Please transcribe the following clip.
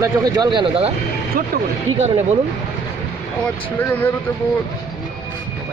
আপনার চোখে জল কেন দাদা? ছোট্ট করে। কি কারণে বলুন? আমার ছেলেকে মেরেছে বহুত।